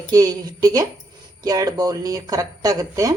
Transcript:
ಅಕ್ಕಿ ಹಿಟ್ಟಿಗೆ 2 ಬೌಲ್ ನೀರು ಕರೆಕ್ಟಾಗುತ್ತೆ.